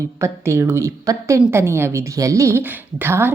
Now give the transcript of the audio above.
27, 28ನೆಯ ವಿಧಿಯಲ್ಲಿ.